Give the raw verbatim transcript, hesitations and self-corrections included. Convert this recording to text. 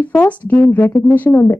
First gained recognition on the